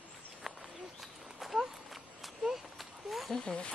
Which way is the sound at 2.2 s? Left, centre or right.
Centre.